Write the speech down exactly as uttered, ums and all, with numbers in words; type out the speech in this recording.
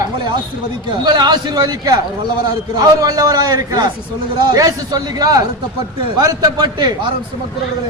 உங்களை ஆசீர்வதிக்க உங்களை ஆசீர்வதிக்க அவர் வல்லவரா இருக்கிறார். அவர் வல்லவராய் இருக்கிறார். இயேசு சொல்லுகிறார். இயேசு சொல்லுகிறார். வருத்தப்பட்டு வருத்தப்பட்டு பாரம் சுமக்கிறவர்களே.